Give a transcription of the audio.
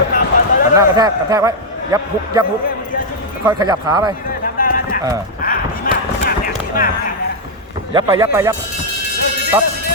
หันหน้ากระแทกกระแทกไว้ ยับฮุกยับฮุก ค่อยขยับขาไป เออ ยับไปยับไปยับ ปั๊บ